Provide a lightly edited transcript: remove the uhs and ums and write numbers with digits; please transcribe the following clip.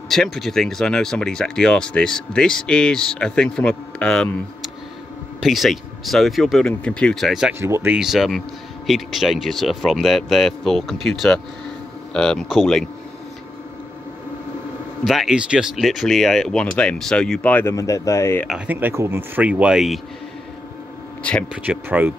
Temperature thing, because I know somebody's actually asked this. This is a thing from a PC. So if you're building a computer, it's actually what these heat exchangers are from. They're for computer cooling. That is just literally one of them. So you buy them and they I think they call them three-way temperature probe.